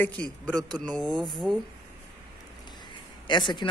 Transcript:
Aqui, broto novo. Essa aqui